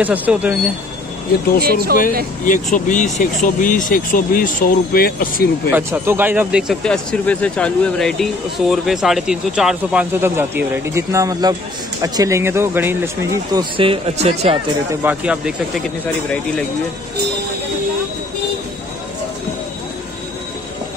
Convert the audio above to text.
सस्ते होते होंगे। ये 200 रुपये, ये 120, 120, 120, 100 रुपये, 80 रुपये। अच्छा, तो गाइस आप देख सकते हैं 80 रुपये से चालू है वैरायटी, 100 रुपये, 350, 400, 500 तक जाती है वैरायटी। जितना मतलब अच्छे लेंगे तो गणेश लक्ष्मी जी तो उससे अच्छे अच्छे आते रहते हैं। बाकी आप देख सकते हैं कितनी सारी वैरायटी लगी हुई है।